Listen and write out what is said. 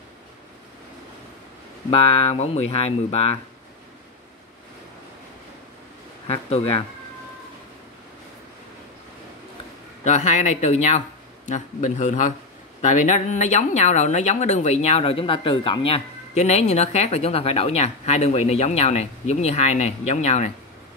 3 4 12 13 hectogram. Rồi hai cái này trừ nhau nè, bình thường thôi. Tại vì nó giống nhau rồi, nó giống cái đơn vị nhau rồi, chúng ta trừ cộng nha. Chứ nếu như nó khác thì chúng ta phải đổi nha. Hai đơn vị này giống nhau này, giống như hai này, giống nhau này.